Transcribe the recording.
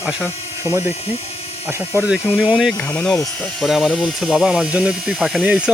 আসার সময় দেখি, আসার পরে দেখি উনি অনেক ঘামানো অবস্থা। পরে আমারে বলছে, বাবা আমার জন্য কি তুই ফাঁকা নিয়ে আইছ?